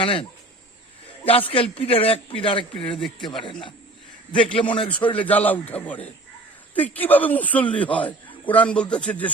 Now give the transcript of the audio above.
জানেন আজকাল পীরের এক পীর আরেক পীরের দেখতে পারে না, দেখলে মনে হয় শরীরে জ্বালা উঠা পড়ে। তো কিভাবে মুসল্লি হয়? কোরআন বলতেছে যে।